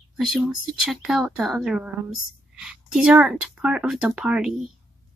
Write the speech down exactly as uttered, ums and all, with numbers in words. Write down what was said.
But she wants to check out the other rooms. These aren't part of the party.